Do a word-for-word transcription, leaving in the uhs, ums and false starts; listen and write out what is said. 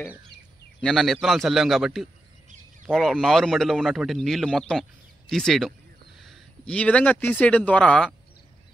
నిన్న విత్తనాలు చల్లాం కాబట్టి పొలం నారుమడిలో ఉన్నటువంటి నీళ్లు మొత్తం తీసేయడం. ఈ విధంగా తీసేయడం ద్వారా.